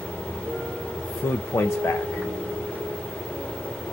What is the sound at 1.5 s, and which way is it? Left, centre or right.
Speech, left.